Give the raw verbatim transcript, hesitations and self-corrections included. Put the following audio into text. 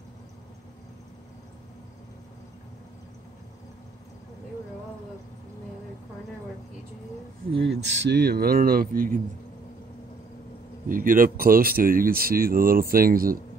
They were all up in the other corner where P J is. You can see them. I don't know if you can. You get up close to it, you can see the little things that.